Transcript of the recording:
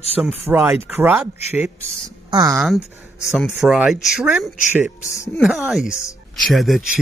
Some fried crab chips and some fried shrimp chips. Nice. Cheddar cheese.